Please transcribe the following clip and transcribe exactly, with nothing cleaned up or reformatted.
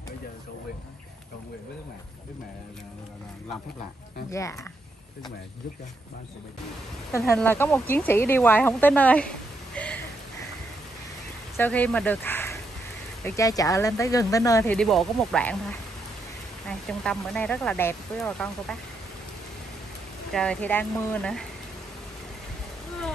Bây giờ cầu nguyện, cầu nguyện với Đức Mẹ, Đức Mẹ là, là, là làm phép lạ. Dạ. Đức Mẹ giúp cho ban sự. Tình hình là có một chiến sĩ đi hoài không tới nơi. Sau khi mà được được cha chợ lên tới gần tới nơi thì đi bộ có một đoạn thôi. Này, trung tâm bữa nay rất là đẹp quý bà con cô bác. Trời thì đang mưa nữa.